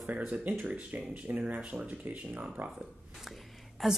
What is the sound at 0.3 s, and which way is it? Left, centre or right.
Speech, right.